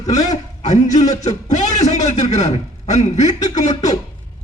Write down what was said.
5 லட்சம் கோடி சம்பாதிச்சிருக்கிறாரு. அந்த வீட்டுக்கு மட்டும்.